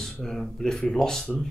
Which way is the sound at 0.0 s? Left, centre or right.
Centre.